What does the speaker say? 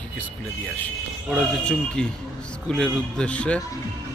স্কুলে দিয়ে আসি। ওরা যে চুমকি স্কুলের উদ্দেশ্যে।